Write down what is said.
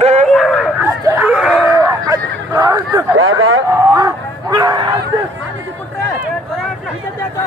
بابا.